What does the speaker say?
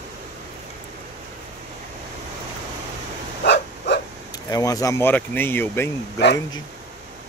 É uma zamora que nem eu, bem grande.